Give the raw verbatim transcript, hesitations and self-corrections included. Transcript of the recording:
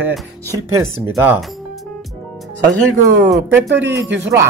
실패했습니다. 사실 그 배터리 기술을